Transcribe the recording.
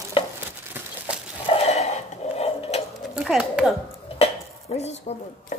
Okay, go. Where's the scoreboard?